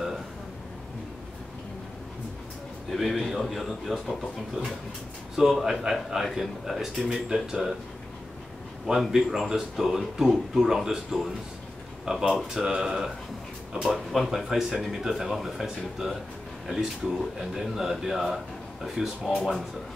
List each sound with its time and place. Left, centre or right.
2.9 s speech: centre
5.3 s speech: centre
8.8 s speech: centre
14.1 s speech: centre